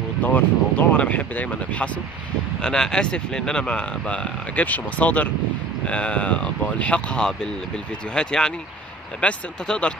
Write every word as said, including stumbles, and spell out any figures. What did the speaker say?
وتدور في الموضوع، وأنا بحب دايما ابحثه. أنا اسف لأن أنا ما بجيبش مصادر آه، بلحقها بال- بالفيديوهات يعني، بس انت تقدر.